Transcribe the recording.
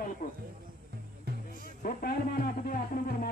वो पहलवान आपके।